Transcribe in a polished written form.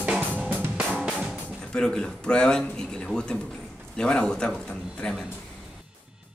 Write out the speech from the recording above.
Espero que los prueben y que les gusten porque les van a gustar porque están tremendos.